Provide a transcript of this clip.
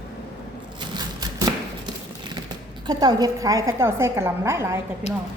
เขาเจ้าเฮ็ดขายเขาเจ้าใส่กะหล่ำหลายๆจ้ะพี่น้อง